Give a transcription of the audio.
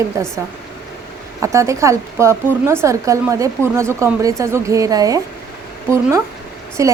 तसा. आता ते पूर्ण सर्कलमध्ये पूर्ण जो कमरेचा जो घेर आहे पूर्ण सिलाई.